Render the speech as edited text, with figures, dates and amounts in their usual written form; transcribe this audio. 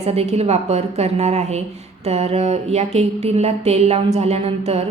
देखील वापर करणार आहे. तर या केक टिनला तेल लावून झाल्यानंतर.